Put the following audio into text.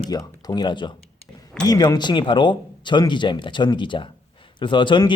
동일하죠. 이 명칭이 바로 전기자입니다. 전기자. 그래서 전기.